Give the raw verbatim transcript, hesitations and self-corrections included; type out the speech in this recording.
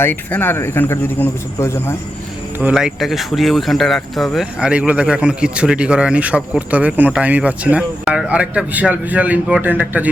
Light fan, আর এখানকার যদি কোনো কিছু প্রয়োজন হয় তো লাইটটাকে সরিয়ে ওইখানটায় রাখতে হবে। আর এগুলো দেখো এখনও কিচ্ছু রেডি করা হয়নি, সব করতে হবে, কোনো টাইমই পাচ্ছি না। আর আরেকটা বিশাল বিশাল ইম্পর্টেন্ট একটা।